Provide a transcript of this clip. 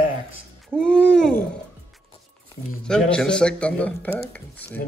Packs. Ooh. Is that a Genesect on the pack? Let's see.